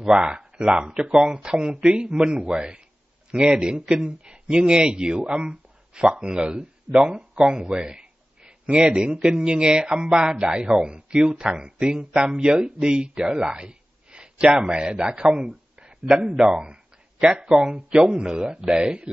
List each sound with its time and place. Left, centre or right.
0.0 s a man's voice: centre
7.6 s a sound: centre
9.3 s speech: centre